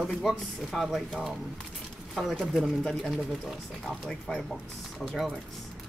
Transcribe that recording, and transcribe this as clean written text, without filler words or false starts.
Big bucks. It had like kind of like a dinamint at the end of it. Or like after like $5, I was real vexed.